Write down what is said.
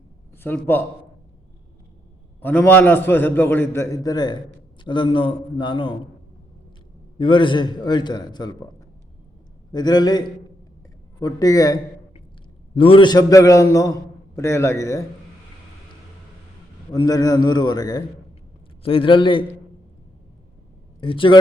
ಸ್ವಲ್ಪ ಅನುಮಾನಾಸ್ಪದ ಶಬ್ದಗಳಿದ್ದರೆ ಅದನ್ನು ನಾನು ವಿವರಿಸಿ ಹೇಳ್ತೇನೆ ಸ್ವಲ್ಪ. ಇದರಲ್ಲಿ ಒಟ್ಟಿಗೆ 100 ಶಬ್ದಗಳನ್ನು ಬರೆಯಲಾಗಿದೆ, 1ರಿಂದ 100ವರೆಗೆ. ಸೊ ಇದರಲ್ಲಿ ಹೆಚ್ಚು.